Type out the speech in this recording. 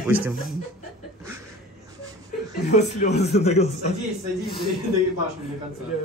Допустим. У него слезы на глазах. Садись, садись, доебашим до конца.